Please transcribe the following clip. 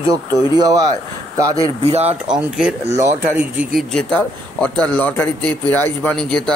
সুযোগ তৈরি হওয়ায় তাদের বিরাট অঙ্কের লটারি টিকিট জেতার, অর্থাৎ লটারিতে প্রাইজ মানি জেতার।